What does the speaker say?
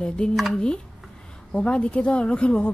الدنيا دي. وبعد كده الراجل وهو.